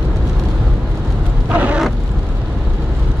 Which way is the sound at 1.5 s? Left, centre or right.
Centre.